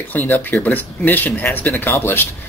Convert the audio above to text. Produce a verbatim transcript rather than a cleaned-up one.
Cleaned up here, but its mission has been accomplished.